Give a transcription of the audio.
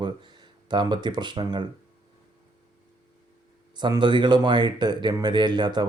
ദാമ്പത്യ പ്രശ്നങ്ങൾ, സന്തതികളുമായിട്ട് രമ്യതയില്ലാത്ത.